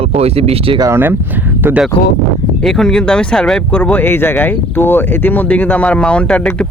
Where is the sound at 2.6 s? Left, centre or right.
Centre.